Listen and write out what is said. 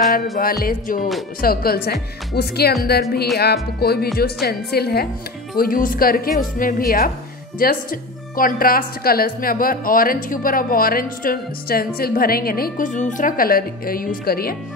वाले जो सर्कल्स हैं उसके अंदर भी आप कोई भी जो स्टेंसिल है वो यूज़ करके उसमें भी आप just contrast colours में, अब ऑरेंज के ऊपर अब ऑरेंज स्टेंसिल भरेंगे नहीं, कुछ दूसरा कलर यूज़ करिए।